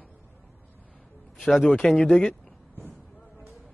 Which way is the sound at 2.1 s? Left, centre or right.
Centre.